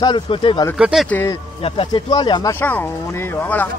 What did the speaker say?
Ça, l'autre côté, bah, l'autre côté, il y a Place Étoile, il y a un machin, on est, voilà.